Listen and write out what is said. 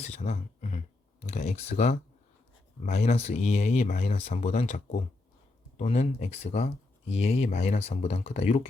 X잖아. 그러니까 x가 마이너스 2a 마이너스 3보단 작고 또는 x가 2a 마이너스 3보단 크다. 이렇게.